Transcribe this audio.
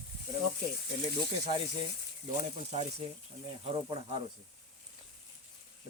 બરાબર? ઓકે. એટલે ડોકે સારી છે, દોણે પણ સારી છે અને હરો પણ સારો છે.